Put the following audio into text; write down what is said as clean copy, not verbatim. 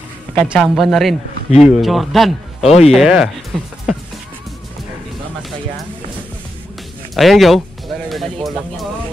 Kachamba na rin. Yun. Jordan. Oh yeah. Diba masaya? Ayan, go. Maliit lang yan.